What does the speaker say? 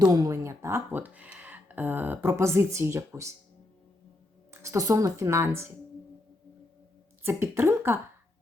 Повідомлення, так, от, пропозицію якусь стосовно фінансів. Це підтримка.